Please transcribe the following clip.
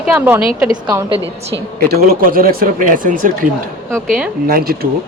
আমরা অনেকটা ডিসকাউন্টে দিচ্ছি। এটা হলো কসআরএক্সের আপনার এসেন্সের ক্রিমটা। ওকে। 92।